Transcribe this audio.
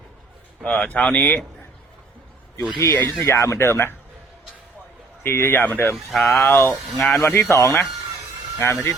เช้านี้ อยู่ที่อยุธยาเหมือนเดิมนะ ที่อยุธยาเหมือนเดิม เช้างานวันที่2นะ งานวันที่